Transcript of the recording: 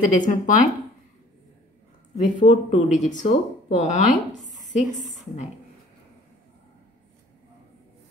The decimal point before 2 digits, so 0.69.